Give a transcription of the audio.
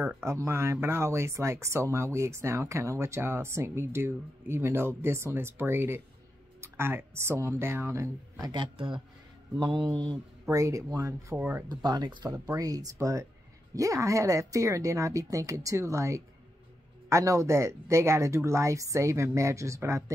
Of mine, but I always like sew my wigs down, kind of what y'all seen me do. Even though this one is braided, I sew them down, and I got the long braided one for the Bonox for the braids. But yeah, I had that fear, and then I'd be thinking too, like, I know that they got to do life-saving measures, but I